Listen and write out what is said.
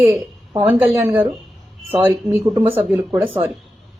పవన్ కళ్యాణ్ గారు సారీ, మీ కుటుంబ సభ్యులకు కూడా సారీ.